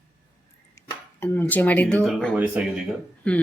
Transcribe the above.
ಅದು ಮುಂಚೆ ಮಾಡಿದ್ದು. ಈ ಥರದ ವಯಸ್ಸಾಗಿದೆ ಈಗ.